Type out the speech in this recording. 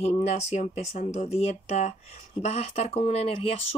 Gimnasio, empezando dieta, vas a estar con una energía.